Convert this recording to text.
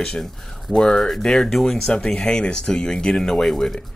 Where they're doing something heinous to you and getting away with it.